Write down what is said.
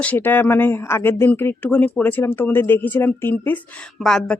সেটা মানে আগের দিনকে একটুখানি করেছিলাম, তোমাদের দেখিয়েছিলাম 3 পিস, বাদ বাকি।